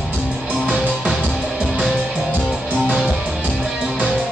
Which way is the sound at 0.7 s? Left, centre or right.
Centre.